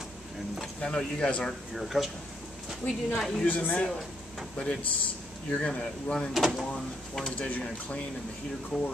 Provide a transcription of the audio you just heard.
And I know you guys aren't You're a customer. We do not use the Using that? sealer. But it's, you're gonna run into one of these days you're gonna clean and the heater core.